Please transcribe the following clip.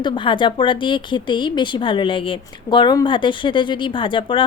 কিন্তু ভাজা পোড়া দিয়ে খেতেই বেশি ভালো লাগে। গরম ভাতের সাথে যদি ভাজা পোড়া।